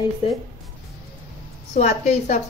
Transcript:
इसे। स्वाद के हिसाब।